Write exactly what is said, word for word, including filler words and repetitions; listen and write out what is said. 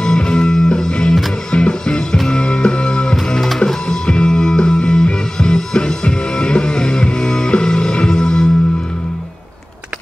(no speech)